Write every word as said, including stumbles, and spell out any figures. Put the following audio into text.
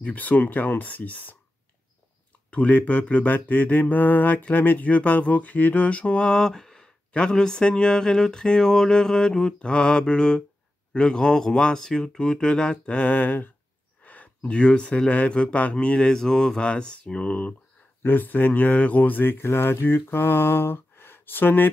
Du psaume quarante-six. Tous les peuples, battez des mains, acclamez Dieu par vos cris de joie, car le Seigneur est le Très-Haut, le redoutable, le grand roi sur toute la terre. Dieu s'élève parmi les ovations, le Seigneur aux éclats du cor. Ce n'est